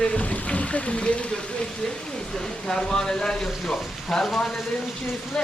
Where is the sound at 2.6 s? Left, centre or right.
Centre.